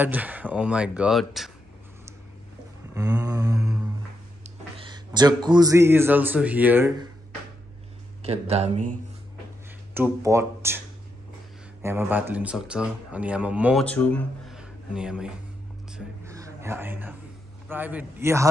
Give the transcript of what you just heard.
Oh my god. Jacuzzi is also here. क्या दामी। To पट, यहाँमा बाथ लिन सक्छ। अनि यहाँमा म छु, अनि यहाँमा यहाँ ऐना। प्राइभेट ये।